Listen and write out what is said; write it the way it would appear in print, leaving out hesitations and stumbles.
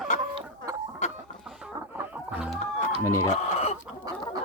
มื้อนี้ก็